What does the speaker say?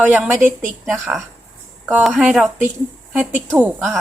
เรายังไม่ได้ติ๊กนะคะ ก็ให้เราติ๊กให้ติ๊กถูกนะคะ